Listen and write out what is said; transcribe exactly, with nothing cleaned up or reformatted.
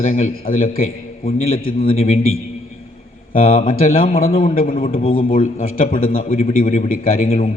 അതിലൊക്കെ മുന്നിലെത്തുന്നതിന് വേണ്ടി ആ, മറ്റെല്ലാം മറന്നുകൊണ്ട് മുന്നോട്ട് പോകുമ്പോൾ നഷ്ടപ്പെടുന്ന ഒരുപിടി ഒരുപിടി കാര്യങ്ങളുണ്ട്.